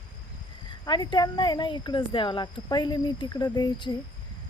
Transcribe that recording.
आणि त्यांना आहे ना इकडंच द्यावं लागतं. पहिले मी तिकडं द्यायचे.